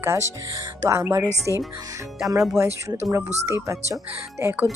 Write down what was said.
কাশ, তো আমারও সেম। তো আমরা ভয়েস শুনে তোমরা বুঝতেই পারছো। তো এখন।